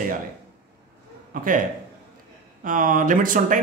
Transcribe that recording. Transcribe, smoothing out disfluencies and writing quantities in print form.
చేయాలి. Okay, limits ఉంటాయి.